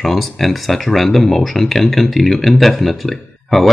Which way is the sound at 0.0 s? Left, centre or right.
Centre.